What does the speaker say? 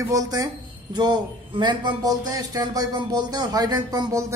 बोलते हैं, जो मैन पंप बोलते हैं, stand by pump बोलते हैं और हाइड्रेंट पंप बोलते हैं।